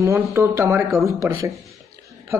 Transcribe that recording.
રિમોન્ટ તો તમારે કરવું જ પડશે.